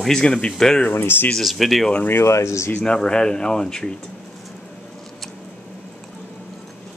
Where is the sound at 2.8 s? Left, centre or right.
Centre.